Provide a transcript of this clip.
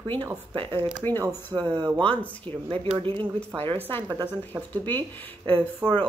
Queen of Wands here. Maybe you're dealing with fire sign, but doesn't have to be. Four